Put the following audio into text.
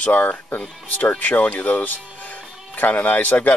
are and start showing you those. Kind of nice. I've got